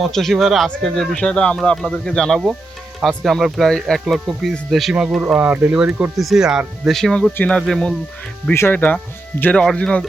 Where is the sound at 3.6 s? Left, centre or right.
Centre.